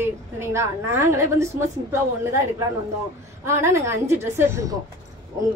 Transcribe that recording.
சரிங்களா? நாங்களே வந்து சும்மா சிம்பிளாக ஒன்று தான் எடுக்கலாம்னு வந்தோம். ஆனால் நாங்கள் 5 ட்ரெஸ் எடுத்திருக்கோம்.